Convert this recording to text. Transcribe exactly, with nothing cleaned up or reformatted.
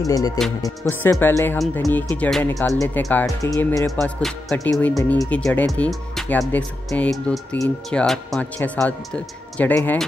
ले लेते हैं। उससे पहले हम धनिए की जड़ें निकाल लेते हैं काट के। ये मेरे पास कुछ कटी हुई धनिए की जड़ें थी, ये आप देख सकते हैं, एक दो तीन चार पाँच छः सात जड़ें हैं।